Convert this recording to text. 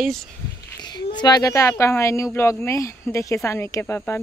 स्वागत है आपका हमारे न्यू ब्लॉग में। देखिए सानवी के पापा।